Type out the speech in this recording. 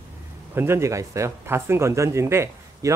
건전지가 있어요. 다 쓴 건전지인데 이런.